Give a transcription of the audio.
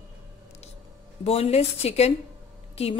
Boneless chicken keema.